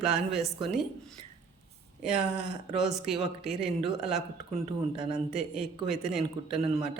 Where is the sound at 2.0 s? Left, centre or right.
Centre.